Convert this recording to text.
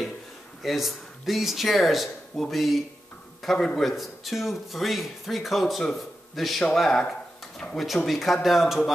Is these chairs will be covered with 2, 3 coats of this shellac, which will be cut down to about